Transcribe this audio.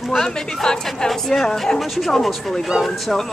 Maybe 5-10 pounds. Yeah, well, she's almost fully grown, so.